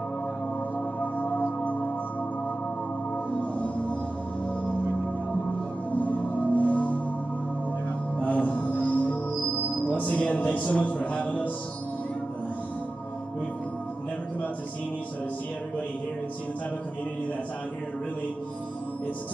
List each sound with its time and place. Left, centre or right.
1.1 s singing bowl: left
5.9 s music: left
8.2 s music: left
9.9 s speech: left